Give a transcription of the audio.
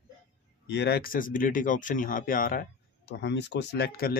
ये रहा एक्सेसिबिलिटी का ऑप्शन यहाँ पे आ रहा है, तो हम इसको सिलेक्ट कर लेते।